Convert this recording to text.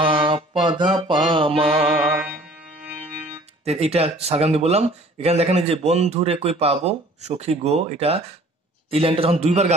পা ধা পা মা। এটা সারগাম দিয়ে বললাম। এখানে দেখেন যে বন্ধুরে কই পাবো সখী গো, এটা এই লাইনটা যখন দুইবার।